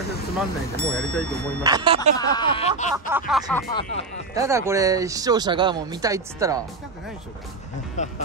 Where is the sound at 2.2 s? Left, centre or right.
Centre.